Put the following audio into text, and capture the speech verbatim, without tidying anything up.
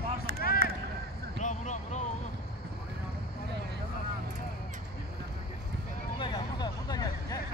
Bravo, bravo, bravo oğlum. Burada gel, burada, burada gel. Gel.